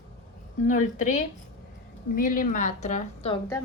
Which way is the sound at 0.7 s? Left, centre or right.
Left.